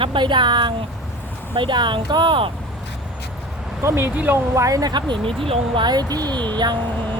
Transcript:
ครับใบด่าง ใบด่างก็ มีที่ลงไว้นะครับนี่มีที่ลงไว้ที่ยัง